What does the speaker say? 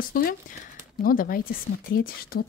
Но давайте смотреть, что